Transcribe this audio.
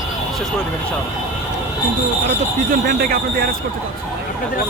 শেষ করে দেবেন ইনশাআল্লাহ। কিন্তু তারা তো পিজন ভ্যানটাকে আপনাদের অ্যারেস্ট করতে চাচ্ছে। আপনাদের।